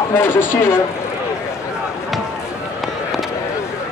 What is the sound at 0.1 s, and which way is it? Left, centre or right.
Speech, left.